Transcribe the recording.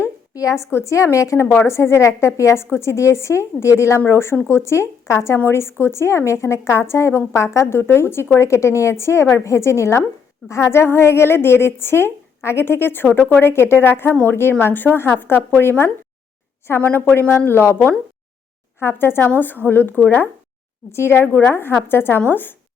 পেঁয়াজ কুচি, আমি এখানে বড় সাইজের একটা পেঁয়াজ কুচি দিয়েছি। দিয়ে দিলাম রসুন কুচি, কাঁচামরিচ কুচি। আমি এখানে কাঁচা এবং পাকা দুটোই কুচি করে কেটে নিয়েছি। এবার ভেজে নিলাম। ভাজা হয়ে গেলে দিয়ে দিচ্ছি আগে থেকে ছোট করে কেটে রাখা মুরগির মাংস হাফ কাপ পরিমাণ, সামান্য পরিমাণ লবণ, হাফ চা চামচ হলুদ গুঁড়া, জিরার গুঁড়া হাফ চা চামচ।